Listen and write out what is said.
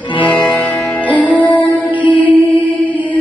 And keep you.